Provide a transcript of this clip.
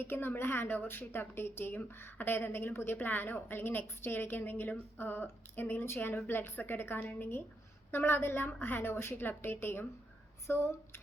നമ്മൾ hand over sheet update ചെയ്യും. അതായത് എന്തെങ്കിലും പുതിയ പ്ലാനോ അല്ലെങ്കിൽ നെക്സ്റ്റ് ഡേയിലേക്ക് എന്തെങ്കിലും ചെയ്യാനോ ബ്ലഡ്സ് ഒക്കെ എടുക്കാനുണ്ടെങ്കിൽ നമ്മളതെല്ലാം ഹാൻഡ് ഓവർ ഷീറ്റിൽ അപ്ഡേറ്റ് ചെയ്യും. സോ.